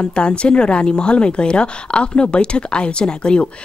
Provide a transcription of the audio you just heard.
तानसेन र रानी महलमै गएर आफ्नो बैठक आयोजना गर्यो।